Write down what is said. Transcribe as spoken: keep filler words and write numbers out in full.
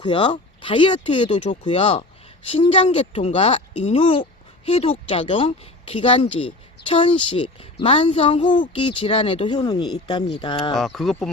좋고요. 다이어트에도 좋고요. 신장계통과 이뇨 해독작용, 기관지, 천식, 만성호흡기 질환에도 효능이 있답니다. 아, 그것뿐만.